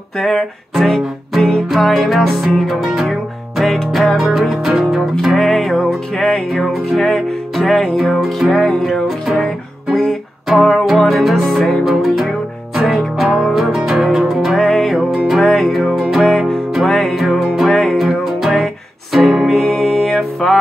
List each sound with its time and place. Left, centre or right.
0.2 s music: centre
6.1 s music: centre
6.5 s music: centre
17.7 s music: centre
18.0 s music: centre
19.6 s music: centre